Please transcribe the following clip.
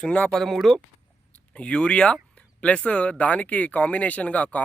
013 urea plus దానికి కాంబినేషన్గా.